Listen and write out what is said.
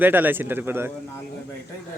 బేటాలు వేసింటారు ఇప్పుడు? నాలుగు బయట.